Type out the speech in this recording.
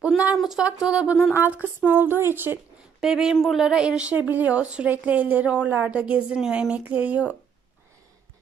Bunlar mutfak dolabının alt kısmı olduğu için bebeğim buralara erişebiliyor. Sürekli elleri oralarda geziniyor, emekliyor.